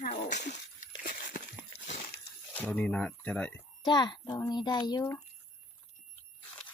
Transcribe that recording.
ดอกนี้น่าจะได้ จ้าดอกนี้ได้อยู่